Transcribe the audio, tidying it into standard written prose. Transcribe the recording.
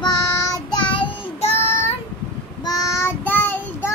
Badal don, Badal.